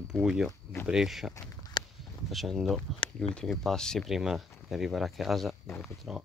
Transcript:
Buio di Brescia, facendo gli ultimi passi prima di arrivare a casa, dove potrò